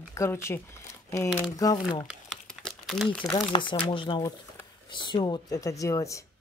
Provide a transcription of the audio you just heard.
Короче, говно. Видите, да, здесь можно вот все вот это делать.